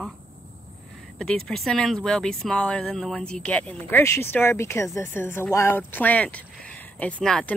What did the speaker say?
But these persimmons will be smaller than the ones you get in the grocery store because this is a wild plant. It's not